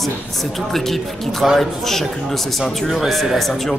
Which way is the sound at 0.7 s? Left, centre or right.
Centre.